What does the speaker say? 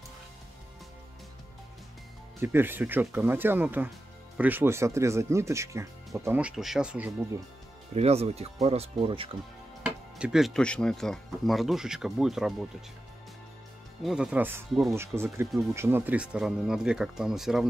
Теперь все четко натянуто. Пришлось отрезать ниточки, потому что сейчас уже буду привязывать их по распорочкам. Теперь точно эта мордушечка будет работать. В этот раз горлышко закреплю лучше на три стороны, на две как-то оно все равно.